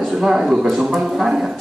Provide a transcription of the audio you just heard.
Eso es la educación bancaria.